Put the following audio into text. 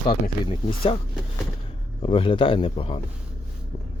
Штатних рідних місцях виглядає непогано.